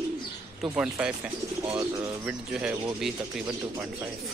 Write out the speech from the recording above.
2.5 है और विड्थ जो है वो भी तकरीबन 2.5।